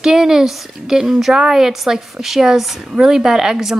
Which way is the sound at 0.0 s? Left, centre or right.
Centre.